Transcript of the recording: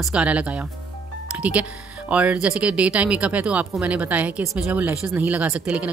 Mascara लगाया, ठीक है। और जैसे कि day time makeup है तो आपको मैंने बताया है कि इसमें जो है वो लैशेज़ नहीं लगा सकते, लेकिन।